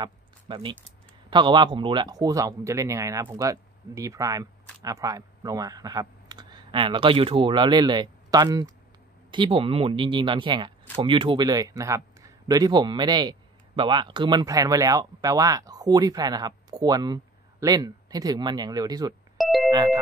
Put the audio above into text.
แบบนี้ เท่ากับว่าผมรู้แล้วคู่สองผมจะเล่นยังไงนะ ผมก็ D prime R prime ลงมานะครับ แล้วก็ U2 แล้วเล่นเลย ตอนที่ผมหมุนจริงๆ ตอนแข่งอ่ะ ผม U2 ไปเลยนะครับ โดยที่ผมไม่ได้แบบว่า คือมัน plan ไว้แล้ว แปลว่าคู่ที่ plan นะครับ ควรเล่นให้ถึงมันอย่างเร็วที่สุด